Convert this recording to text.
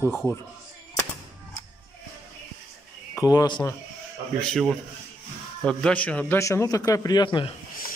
Ход. Классно. И все вот. Отдача, отдача, ну такая приятная.